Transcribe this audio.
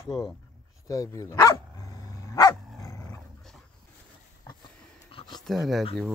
Ko? Šta je bilo? Šta radi?